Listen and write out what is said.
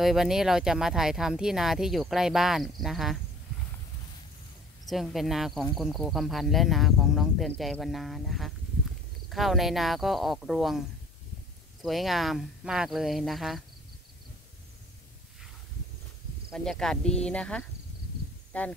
ยวันนี้เราจะมาถ่ายทำที่นาที่อยู่ใกล้บ้านนะคะ ซึ่งเป็นนาของคุณครูคำพันธ์และนาของน้องเตือนใจวรรณานะคะ ข้าวในนาก็ออกรวง สวยงามมากเลยนะคะ บรรยากาศดีนะคะ ด้าน